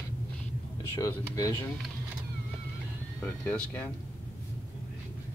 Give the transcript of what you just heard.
It shows Envision. Put a disc in.